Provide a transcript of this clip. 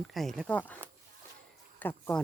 ไก่แล้วก็ กลับก่อน